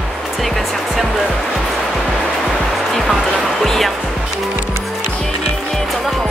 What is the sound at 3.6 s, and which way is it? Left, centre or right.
Music, centre.